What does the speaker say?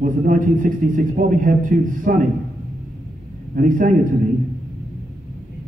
Was the 1966 Bobby Hebb tune Sunny, and he sang it to me.